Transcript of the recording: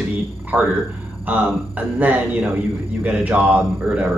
To be harder. And then, you know, you get a job or whatever.